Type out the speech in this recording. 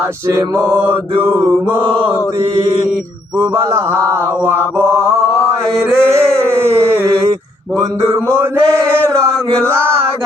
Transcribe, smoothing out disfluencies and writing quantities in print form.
আসে মধুমতি, পুবাল হাওয়া বয় রে, বন্ধুর মনে রং লাগা।